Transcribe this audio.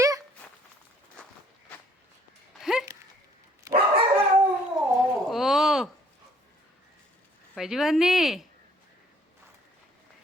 ഓ വരുവന്നേ.